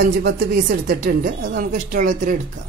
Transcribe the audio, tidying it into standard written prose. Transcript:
5-10 piece എടുത്തിട്ടുണ്ട്. അത് നമുക്ക് ഇഷ്ടമുള്ളത്ര എടുക്കാം.